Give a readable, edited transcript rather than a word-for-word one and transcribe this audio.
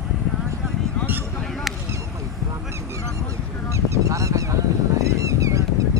सारा मैच।